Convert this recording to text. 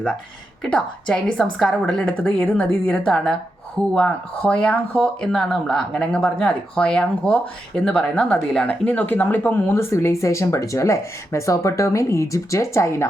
കേട്ടോ. ചൈനീസ് സംസ്കാരം ഉടലെടുത്തത് ഏത് നദീതീരത്താണ്? ഹൊയാങ്ഹോ എന്നാണ് നമ്മൾ അങ്ങനെ അങ്ങ് പറഞ്ഞാൽ മതി. ഹൊയാങ്ഹോ എന്ന് പറയുന്ന നദിയിലാണ്. ഇനി നോക്കി, നമ്മളിപ്പോൾ 3 സിവിലൈസേഷൻ പഠിച്ചു അല്ലേ? Mesopotamian, Egypt, China.